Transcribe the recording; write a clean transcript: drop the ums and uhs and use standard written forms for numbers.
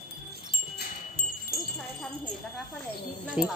ลูกชายทำเหตุนะคะพ่อใหญ่บิ๊กนั่ง สี